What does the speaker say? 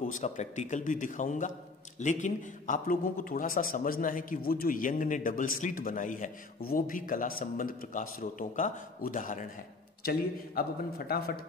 उसका प्रैक्टिकल भी दिखाऊंगा, लेकिन आप लोगों को थोड़ा सा समझना है कि वो जो यंग ने डबल स्लिट बनाई है वो भी कला संबंध प्रकाश स्रोतों का उदाहरण है। चलिए अब अपन फटाफट।